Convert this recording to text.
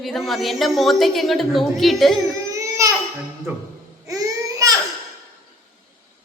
വിധം മതി. എന്റെ മുഖത്തേക്ക് അങ്ങോട്ട് നോക്കിയിട്ട്. എന്തോ.